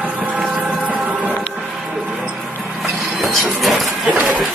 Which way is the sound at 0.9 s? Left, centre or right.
Centre.